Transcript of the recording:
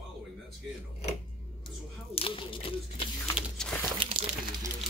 Following that scandal. So how liberal is TV news? A new study reveals.